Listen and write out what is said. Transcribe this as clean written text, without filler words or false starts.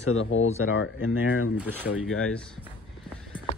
To the holes that are in there, let me just show you guys.